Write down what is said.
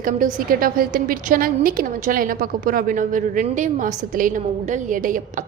Welcome to Secret of Health and Beauty channel. இன்றைக்கி நம்ம channel என்ன பார்க்க போகிறோம் அப்படின்னா, வெறும் 2 மாதத்துலேயே நம்ம உடல் எடையை